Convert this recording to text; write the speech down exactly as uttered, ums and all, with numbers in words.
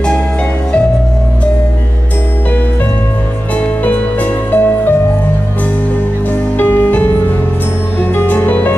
(no speech)